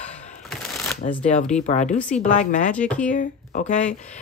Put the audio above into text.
Let's delve deeper. I do see black magic here, okay?